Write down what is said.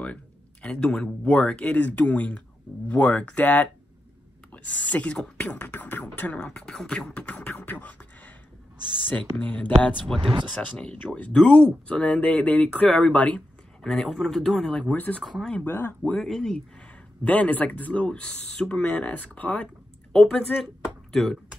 And it's doing work. It is doing work. That was sick. He's going pew, pew, pew, pew, turn around, pew, pew, pew, pew, pew, pew. Sick, man. That's what those assassination droids do. So then they clear everybody. And then they open up the door and they're like, where's this client, bruh? Where is he? Then it's like this little Superman-esque pod. Opens it. Dude.